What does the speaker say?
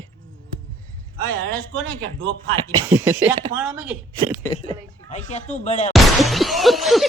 અય હળસ કોને કે ડોફા તીમાં એક પાણો મેં હશે તું બળે.